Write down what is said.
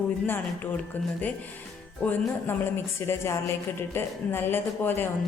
ഉഴുന്നാണ് ഇട്ട് കൊടുക്കുന്നത്. ഉഴുന്ന് നമ്മൾ മിക്സിയുടെ ജാറിലേക്ക് ഇട്ടിട്ട് നല്ലതുപോലെ ഒന്ന്